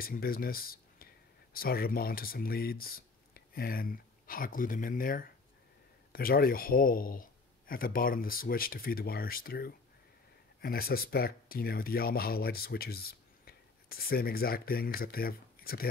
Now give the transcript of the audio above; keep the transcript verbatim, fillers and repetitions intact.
Business, soldered them onto some leads, and hot glued them in there. There's already a hole at the bottom of the switch to feed the wires through. And I suspect, you know, the Yamaha light switches, it's the same exact thing, except they have except they